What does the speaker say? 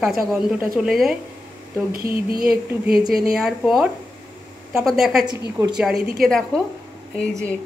কাঁচা গন্ধটা চলে যায়। তো ঘি দিয়ে একটু ভেজে নেওয়ার পর তারপর দেখাচ্ছি কি করছি। আর এদিকে দেখো এই যে।